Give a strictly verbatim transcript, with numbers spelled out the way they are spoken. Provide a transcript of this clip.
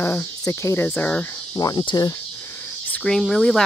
Uh, cicadas are wanting to scream really loud.